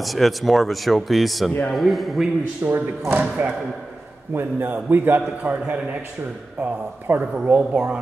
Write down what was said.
It's more of a showpiece. And yeah, we restored the car. In fact, when we got the car, it had an extra part of a roll bar on.